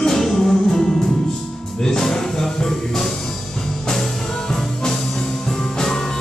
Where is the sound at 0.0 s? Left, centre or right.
Centre.